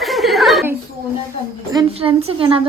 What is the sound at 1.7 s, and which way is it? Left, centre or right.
Speech, centre.